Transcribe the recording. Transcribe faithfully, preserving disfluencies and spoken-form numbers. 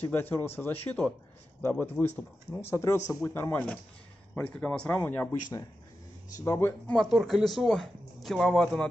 Всегда терлся защиту, да, об этот выступ. Ну, сотрется, будет нормально. Смотрите, какая у нас рама необычная. Сюда бы мотор-колесо киловатта на.